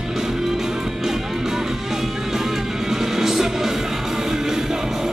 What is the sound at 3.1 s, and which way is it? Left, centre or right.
Music, centre.